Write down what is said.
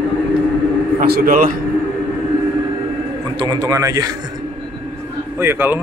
Ah, sudahlah. Untung-untungan aja. Oh ya, kalau